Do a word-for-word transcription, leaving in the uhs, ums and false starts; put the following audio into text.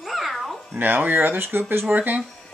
Now. Now your other scoop is working?